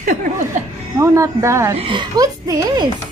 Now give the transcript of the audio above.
No, not that. What's this?